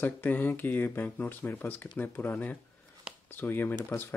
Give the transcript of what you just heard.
सकते हैं कि ये बैंक नोट्स मेरे पास कितने पुराने हैं। सो ये मेरे पास।